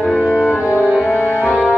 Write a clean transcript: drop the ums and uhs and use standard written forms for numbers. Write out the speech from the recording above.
(no speech)